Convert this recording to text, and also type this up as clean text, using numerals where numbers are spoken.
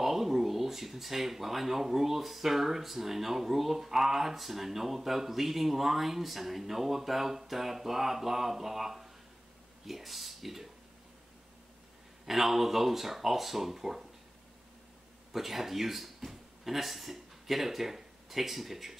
All the rules, you can say, well, I know rule of thirds, and I know rule of odds, and I know about leading lines, and I know about blah, blah, blah. Yes, you do. And all of those are also important. But you have to use them. And that's the thing. Get out there, take some pictures.